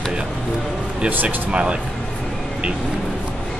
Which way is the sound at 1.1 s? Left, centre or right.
Right.